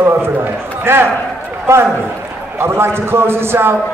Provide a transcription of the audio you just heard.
Love for that. Now, finally, I would like to close this out.